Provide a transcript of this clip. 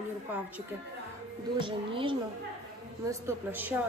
Рукавчики. Дуже ніжно. Наступна ще.